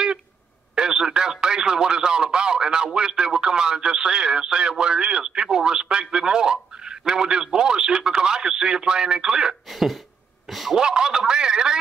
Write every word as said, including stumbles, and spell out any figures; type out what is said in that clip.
It's, that's basically what it's all about. And I wish they would come out and just say it and say it what it is. People respect it more than with this bullshit, because I can see it plain and clear. What other man? It ain't.